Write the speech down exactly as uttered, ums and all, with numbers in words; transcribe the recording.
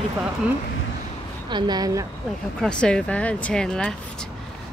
Bottom, and then like I'll cross over and turn left.